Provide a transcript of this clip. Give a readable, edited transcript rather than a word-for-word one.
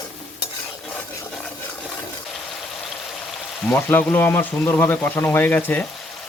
মশলাগুলো আমার সুন্দরভাবে কষানো হয়ে গেছে।